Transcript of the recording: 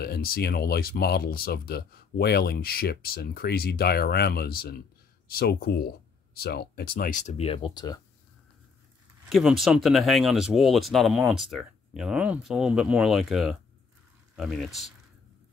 And seeing all these models of the whaling ships and crazy dioramas and so cool. So it's nice to be able to give him something to hang on his wall. It's not a monster, you know? It's a little bit more like a, I mean, it's